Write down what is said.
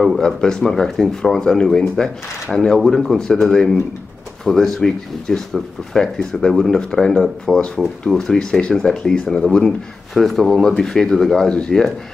Bismarck, I think France only Wednesday, and I wouldn't consider them for this week. Just the fact is that they wouldn't have trained up for us for 2 or 3 sessions at least, and they wouldn't, first of all, not be fair to the guys who's here.